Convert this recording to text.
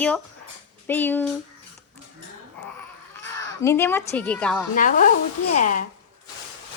પિયુ, નીંદેમાં જ છે કે કાવા? ના હો, ઉઠ્યા.